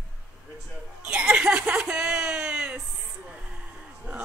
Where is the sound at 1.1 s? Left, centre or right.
Centre.